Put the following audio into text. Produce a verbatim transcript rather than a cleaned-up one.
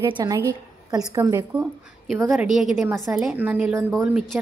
ಚೆನ್ನಾಗಿ ಕಲ್ಸ್ಕೊಬೇಕು. ಇವಾಗ ರೆಡಿಯಾಗಿದೆ ಮಸಾಲೆ. ನಾನು ಇಲ್ಲೊಂದು ಬೌಲ್ ಮಿಕ್ಸರ್.